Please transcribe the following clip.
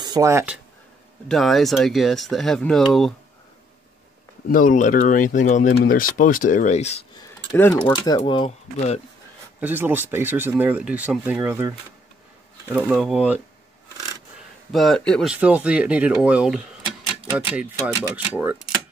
Flat dies, I guess, that have no letter or anything on them, and they're supposed to erase. It doesn't work that well, but there's these little spacers in there that do something or other. I don't know what. But it was filthy, it needed oiled. I paid $5 for it.